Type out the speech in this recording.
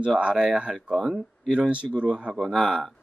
먼저 알아야 할 건 이런 식으로 하거나.